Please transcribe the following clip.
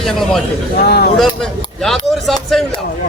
ഞങ്ങൾ മാറ്റും. തുടർന്ന് യാതൊരു സംശയമില്ല.